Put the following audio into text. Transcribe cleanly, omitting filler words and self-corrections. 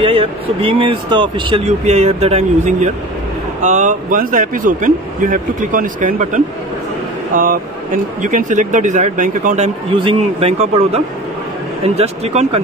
App. So BHIM is the official UPI app that I'm using here. Once the app is open, you have to click on scan button and you can select the desired bank account. I'm using Bank of Baroda, and just click on